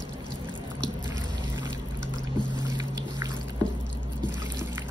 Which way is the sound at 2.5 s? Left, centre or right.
Centre.